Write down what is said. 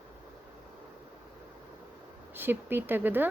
ಸಿಪ್ಪಿ ತೆಗೆದು.